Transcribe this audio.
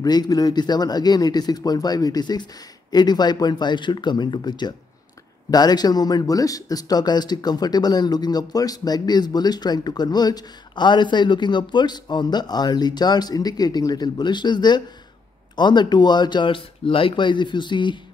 Breaks below 87, again 86.5, 86, 85.5 should come into picture. Directional movement bullish, stochastic comfortable and looking upwards. MACD is bullish, trying to converge. RSI looking upwards on the hourly charts, indicating little bullishness there. On the 2-hour charts, likewise, if you see,